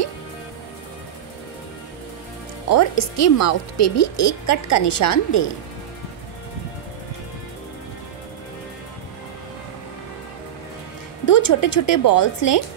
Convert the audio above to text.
और इसके माउथ पे भी एक कट का निशान दें। दो छोटे छोटे बॉल्स लें।